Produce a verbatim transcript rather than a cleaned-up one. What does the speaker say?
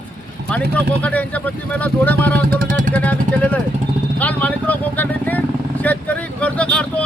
माणिकराव कोकाटे यांच्या प्रतिमेला जोडे मारा आंदोलन या ठिकाणी आम्ही केलेलं आहे. काल माणिकराव कोकाटेंनी शेतकरी कर्ज काढतो.